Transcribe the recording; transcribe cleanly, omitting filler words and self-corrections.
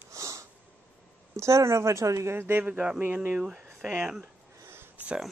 So I don't know if I told you guys, David got me a new fan. So.